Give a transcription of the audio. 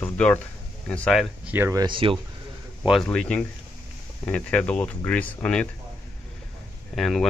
Of dirt inside here where seal was leaking, and it had a lot of grease on it. And when